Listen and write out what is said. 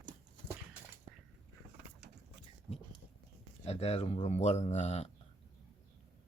Adda rumrummuar nga.